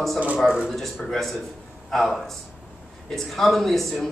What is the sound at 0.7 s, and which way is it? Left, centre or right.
A man's voice, centre.